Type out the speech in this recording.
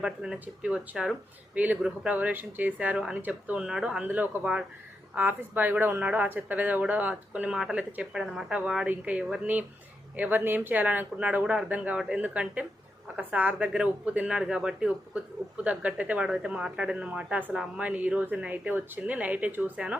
భర్తలను చెప్పి వచ్చారు, వీళ్ళు గృహప్రవేశం చేశారు అని చెప్తూ ఉన్నాడు. అందులో ఒక ఆఫీస్ బాయ్ కూడా ఉన్నాడు. ఆ చెత్త మీద కూడా కొన్ని మాటలు అయితే చెప్పాడనమాట. వాడు ఇంకా ఎవరిని ఏం చేయాలనుకున్నాడో కూడా అర్థం కావట్లేదు. ఎందుకంటే ఒక సార్ దగ్గర ఉప్పు తిన్నాడు కాబట్టి ఉప్పు తగ్గట్టయితే వాడు అయితే మాట్లాడనమాట. అసలు ఆ అమ్మాయిని ఈ రోజు నైటే వచ్చింది, నైటే చూశాను.